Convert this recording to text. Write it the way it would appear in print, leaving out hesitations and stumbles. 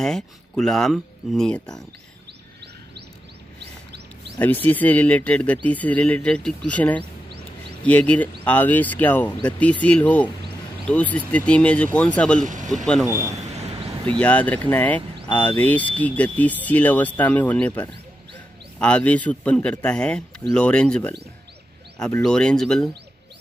है? कूलाम नियतांक। अब इसी से रिलेटेड, गति से रिलेटेड क्वेश्चन है कि अगर आवेश क्या हो, गतिशील हो, तो उस स्थिति में जो कौन सा बल उत्पन्न होगा? तो याद रखना है, आवेश की गतिशील अवस्था में होने पर आवेश उत्पन्न करता है लोरेंज बल। अब लोरेंज बल।